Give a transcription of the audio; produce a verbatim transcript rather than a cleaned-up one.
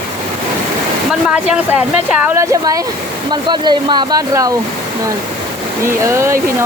มันมาเชียงแสนแม่เช้าแล้วใช่ไหม มันก็เลยมาบ้านเรานะ นี่เอ้ยพี่น้อง